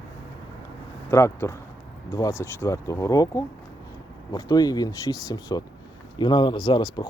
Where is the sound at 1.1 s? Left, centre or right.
Centre.